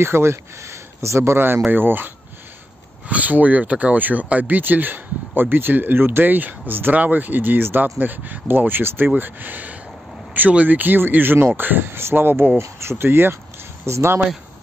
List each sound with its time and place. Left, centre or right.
0.0 s speech: right